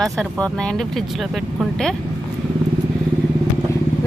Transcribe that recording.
సరిపోతున్నాయండి ఫ్రిడ్జ్లో పెట్టుకుంటే.